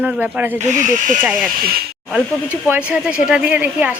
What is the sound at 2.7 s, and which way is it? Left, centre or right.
Speech, centre.